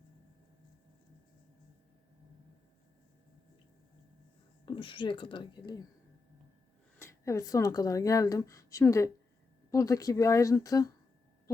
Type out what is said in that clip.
Bunu şuraya kadar geleyim. Evet, sona kadar geldim. Şimdi buradaki bir ayrıntı.